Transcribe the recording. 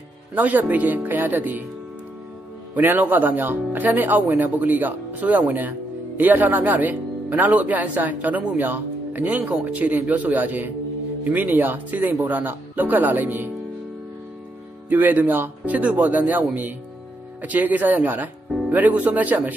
အနှောက်အယှက်ပေးခြင်းခံရတတ်သည်။ဝန်ထမ်းလောကသားများအထက်နှင့်အောက်ဝန်ထမ်းပုဂ္ဂလိကအစိုးရဝန်ထမ်းနေရာဌာနများတွင်မနာလိုအပြိုင်အဆိုင်ကြောင်မှုများအငြင်းအခုံအခြေတင်ပြောဆိုရခြင်းမိမိနေရာစည်းစိမ်ဘုံဌာနလှုပ်ခတ်လာလိမ့်မည်။ပြွယ်သူများချစ်သူပေါ်တန်တရားဝင်မည်။အခြေကိစ္စရပ်များ၌လွယ်တကူဆုံးဖြတ်ချက်မ